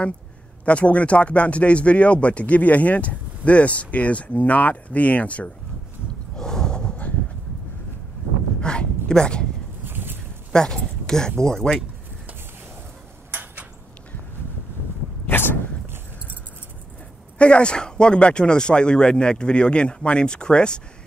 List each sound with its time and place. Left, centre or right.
0.7 s speech: left
6.3 s horse: centre
8.5 s speech: left
9.8 s boat: right
10.5 s speech: centre
13.3 s a sound: right
15.2 s a sound: left
17.4 s speech: left